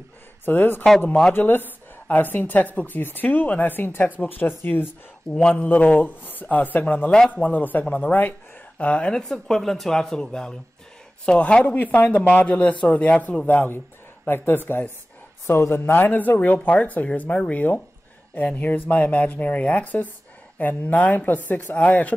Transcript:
So this is called the modulus. I've seen textbooks use two, and I've seen textbooks just use one little segment on the left, one little segment on the right, and it's equivalent to absolute value. So how do we find the modulus or the absolute value? Like this, guys. So the 9 is the real part, so here's my real, and here's my imaginary axis, and 9 plus 6i, I should